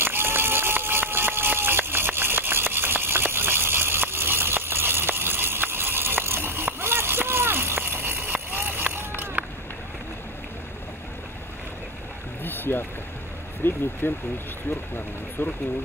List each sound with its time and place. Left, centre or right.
0.0 s run: right
12.4 s boat: left
13.6 s vehicle: left
14.0 s speech: left